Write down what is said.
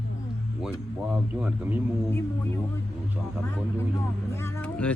โอ้ยบ่อยู่หั่นก็มีหมู่ มีหมู่อยู่ สองสามคนอยู่ อยู่ น้องเมียเรา